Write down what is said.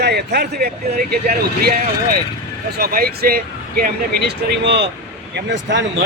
યથાર્થ વ્યક્તિ તરીકે જ્યારે ઉભરી આવ્યા હોય તો સ્વાભાવિક છે કે એમને મિનિસ્ટરીમાં એમને સ્થાન મળે.